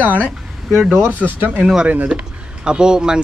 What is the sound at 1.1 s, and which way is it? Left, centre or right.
Speech, right.